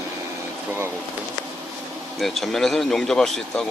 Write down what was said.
들어가고 있고요. 네, 전면에서는 용접할 수 있다고.